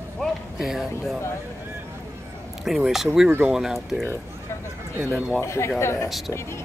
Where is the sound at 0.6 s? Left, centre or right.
Centre.